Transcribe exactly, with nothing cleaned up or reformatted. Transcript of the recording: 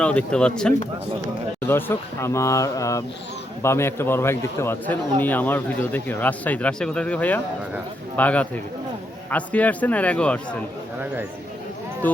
দেখতে পাচ্ছেন দর্শক, আমার আহ, বামে একটা বড় ভাই দেখতে পাচ্ছেন, উনি আমার ভিডিও দেখে রাজশাহী, রাজশাহী কোথা থেকে ভাইয়া? বাঘা থেকে। আজকে আসছেন আর আগেও আসছেন? তো।